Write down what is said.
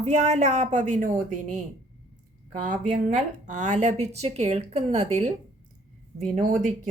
കാവ്യാലാപവിനോദിനി, കാവ്യങ്ങൾ ആലപിച്ച് കേൾക്കുന്നതിൽ വിനോദിക്കുന്ന.